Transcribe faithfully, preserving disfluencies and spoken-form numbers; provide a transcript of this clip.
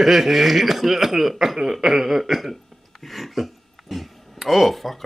Oh, fuck.